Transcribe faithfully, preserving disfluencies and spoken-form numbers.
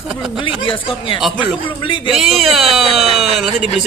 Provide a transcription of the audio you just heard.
Aku belum beli bioskopnya. Oh, belum. Aku belum beli bioskopnya. Iya, nanti dibeli.